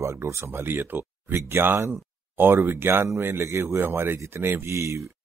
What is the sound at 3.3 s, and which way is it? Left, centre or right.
Speech, right.